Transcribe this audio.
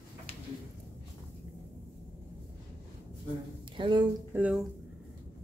Hello, hello.